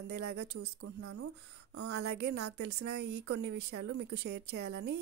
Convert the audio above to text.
అందేలాగా చూసుకుంటున్నాను. అలాగే నాకు తెలిసిన ఈ కొన్ని విషయాలు మీకు షేర్ చేయాలని.